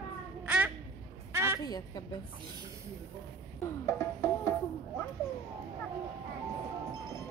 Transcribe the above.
أعطيها تكبس.